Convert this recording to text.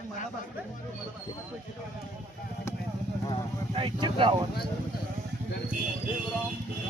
गावात.